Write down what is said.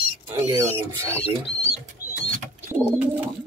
Ang gayon ni Bisaya.